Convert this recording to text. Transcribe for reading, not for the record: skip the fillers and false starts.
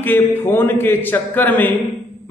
के फोन के चक्कर में।